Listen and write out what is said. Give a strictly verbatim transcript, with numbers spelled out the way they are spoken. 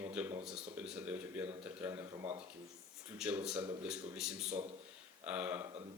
Отримали це сто п'ятдесят дев'ять об'єднаних територіальних громад, які включили в себе близько вісімсот.